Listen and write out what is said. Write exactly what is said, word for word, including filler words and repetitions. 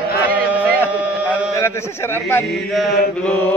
Ano natin si Sir Arman.